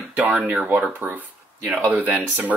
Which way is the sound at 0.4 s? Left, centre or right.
Centre.